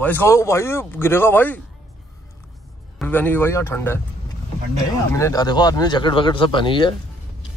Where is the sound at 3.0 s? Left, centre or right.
Centre.